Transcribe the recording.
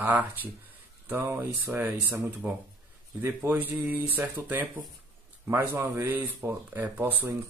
Arte. Então isso é muito bom. E depois de certo tempo, mais uma vez, posso